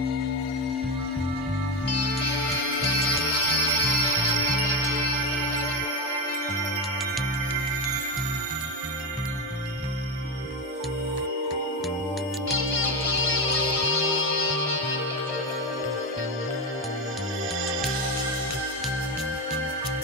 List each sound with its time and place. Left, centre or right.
2.2 s music: right
12.4 s music: right